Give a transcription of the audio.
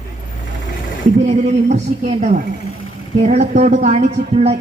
ഇതിനെതിരെ വിമർശിക്കേണ്ടവർ കേരളത്തോട് കാണിച്ചിട്ടുള്ള.